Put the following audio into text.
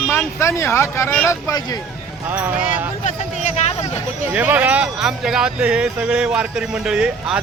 माणसाने हा करायलाच पाहिजे. हे बघा, आमच्या गावातले हे सगळे वारकरी मंडळी आज.